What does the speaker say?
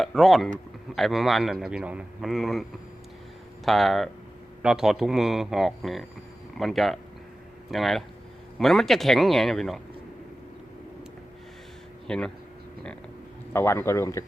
ร้อนไอ้ประมาณนั้นนะพี่น้องนะมัน ถ้าเราถอดถุงมือออกเนี่ยมันจะ ยังไงล่ะเหมือนมันจะแข็งไงเนี่ยพี่น้อง เห็นไหมเนี่ยตะวันก็เริ่มจะ